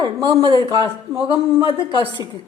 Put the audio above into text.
Mohammed Kaushik.